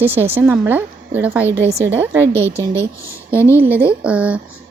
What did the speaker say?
ശേഷം നമ്മൾ ഇവിടെ ഫ്രൈഡ് റൈസ് ഇവിടെ റെഡി ആയിട്ടുണ്ട്. ഇനിയുള്ളത്.